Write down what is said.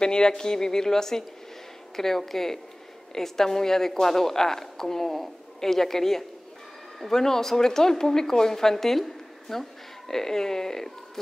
Venir aquí y vivirlo así, creo que está muy adecuado a como ella quería. Bueno, sobre todo el público infantil, ¿no?